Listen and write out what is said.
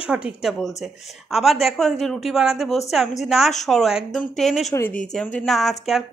সঠিকটা বলছে। আবার দেখো যে রুটি বানাতে বসছে, আমি যে না সরো, একদম টেনে সরিয়ে দিয়েছি। আমি যে না আজকে আর।